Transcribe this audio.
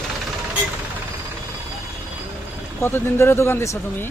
কতদিন ধরে দোকান দিছো তুমি?